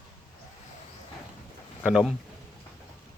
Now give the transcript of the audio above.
ขนม